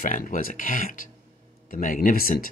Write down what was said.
Friend was a cat, the magnificent.